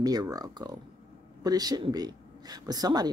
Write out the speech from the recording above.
Miracle. But it shouldn't be. But somebody